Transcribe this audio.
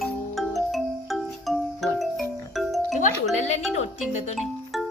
ด ปวด หรือว่าดูดเล่นๆนี่โดดจริงเลยตัวนี้